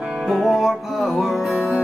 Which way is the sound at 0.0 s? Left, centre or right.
Centre.